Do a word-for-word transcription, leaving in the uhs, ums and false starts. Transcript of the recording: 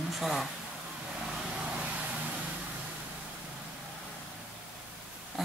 Vooral.